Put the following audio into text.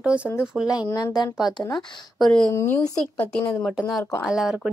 Photos வந்து ஃபுல்லாக என்னன்னு தான் பார்த்தோன்னா ஒரு மியூசிக் பற்றினது மட்டும்தான் இருக்கும். அதில் வரக்கூடிய.